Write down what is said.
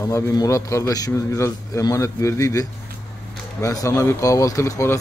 Sana bir Murat kardeşimiz biraz emanet verdiydi. Ben sana bir kahvaltılık parası.